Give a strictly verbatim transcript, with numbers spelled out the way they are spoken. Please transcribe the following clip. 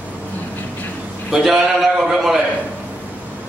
Perjalanan darah tak molek.